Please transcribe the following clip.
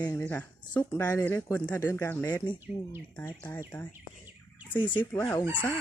งเลยค่ะ สุกได้เลยเลยคนถ้าเดินกลางแดดนี่โอ้ยตายตายตาย40ว่าองศา